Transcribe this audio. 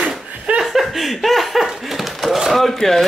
Okay.